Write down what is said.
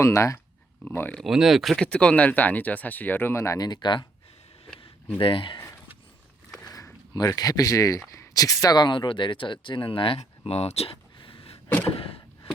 날, 뭐 오늘 그렇게 뜨거운 날도 아니죠. 사실 여름은 아니니까. 근데 뭐 이렇게 햇빛이 직사광으로 내리쬐는 날, 뭐.